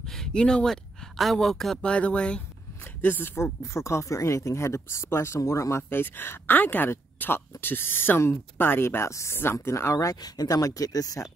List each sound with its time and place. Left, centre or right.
0.1 s speech: centre
1.9 s speech: centre
3.0 s speech: left